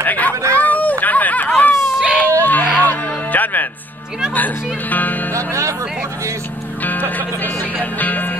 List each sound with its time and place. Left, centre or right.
0.0 s a sound: left
2.0 s baby cry: centre
2.4 s a sound: left
2.8 s music: left
5.3 s music: right
8.0 s music: left